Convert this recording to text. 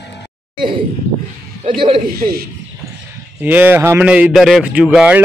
ये हमने इधर एक जुगाड़।